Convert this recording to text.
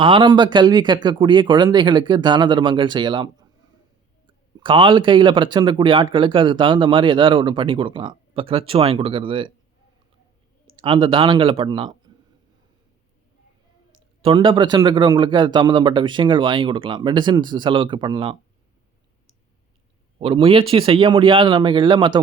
ஆரம்ப கல்வி கற்கக்கூடிய குழந்தைகளுக்கு தான தர்மங்கள் செய்யலாம். கால் கையில் பிரச்சனை இருக்கக்கூடிய ஆட்களுக்கு அதுக்கு தகுந்த மாதிரி ஏதாவது ஒன்று பண்ணி கொடுக்கலாம். இப்போ க்ரட்ச் வாங்கி கொடுக்கறது, அந்த தானங்களை பண்ணலாம். தொண்டை பிரச்சனை இருக்கிறவங்களுக்கு அது சம்மந்தப்பட்ட விஷயங்கள் வாங்கி கொடுக்கலாம். மெடிசின்ஸ் செலவுக்கு பண்ணலாம். ஒரு முயற்சி செய்ய முடியாத நிலைமைகளில் மற்றவங்க.